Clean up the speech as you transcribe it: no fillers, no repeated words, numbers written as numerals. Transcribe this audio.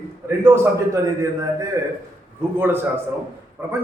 రెండవ సబ్జెక్ట్ అనేది ఏంటంటే భూగోళ శాస్త్రం. ప్రపంచ.